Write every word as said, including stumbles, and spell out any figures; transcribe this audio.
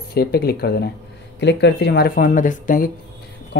Save पे click कर देना है। क्लिक करते ही हमारे फ़ोन में देख सकते हैं कि।